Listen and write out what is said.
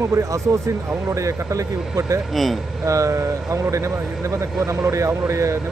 தருமபுரி அசோசின் அவங்களுடைய கட்டளைக்கு உட்பட்டு அவங்களுடைய நிபந்தனை நம்மளுடைய அவங்களுடைய.